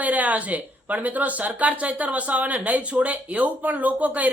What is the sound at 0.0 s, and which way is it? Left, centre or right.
Speech, right.